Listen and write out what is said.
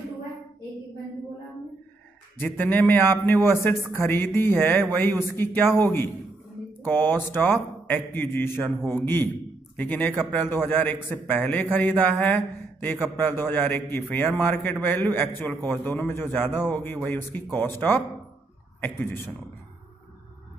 जितने में आपने वो असेट्स खरीदी है वही उसकी क्या होगी? Cost of acquisition होगी। लेकिन 1 अप्रैल 2001 से पहले खरीदा है तो 1 अप्रैल 2001 की fair market value, actual cost, दोनों में जो ज़्यादा होगी वही उसकी cost of acquisition होगी।